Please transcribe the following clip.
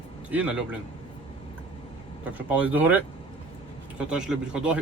І на Люблін. Так що палець догори. Хто теж любить хот-доги.